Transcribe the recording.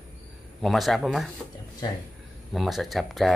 Mo masak apa, Ma? Capcay. Mo masak capcay.